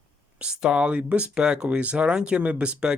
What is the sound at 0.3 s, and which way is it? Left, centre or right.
Speech, centre.